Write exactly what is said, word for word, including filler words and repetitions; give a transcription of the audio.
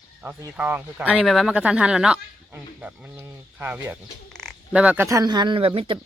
เอาสีทองคือเก่า อันนี้แบบว่ามันกระทันหันแล้วเนาะ อืมแบบมันยังคาเวียก แบบว่ากระทันหันแบบมิแต่